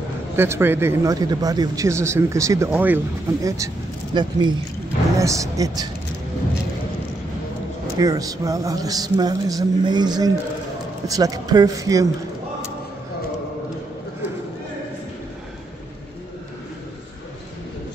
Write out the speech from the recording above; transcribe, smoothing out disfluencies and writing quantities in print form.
That's where they anointed the body of Jesus, and you can see the oil on it. Let me bless it here as well. Oh, the smell is amazing. It's like perfume.